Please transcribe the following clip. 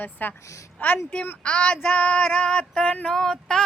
अंतिम आजारात नव्हता.